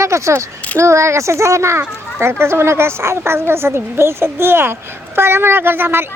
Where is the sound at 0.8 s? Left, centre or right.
Right.